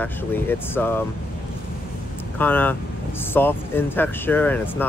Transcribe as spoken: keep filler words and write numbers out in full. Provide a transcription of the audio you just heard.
Actually, it's um, kind of soft in texture and it's not.